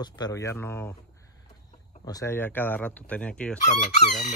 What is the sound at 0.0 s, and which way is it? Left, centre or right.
Speech, centre.